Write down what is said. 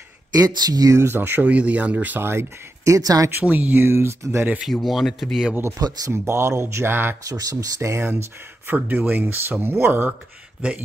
It's used, I'll show you the underside. It's actually used that if you wanted to be able to put some bottle jacks or some stands for doing some work, that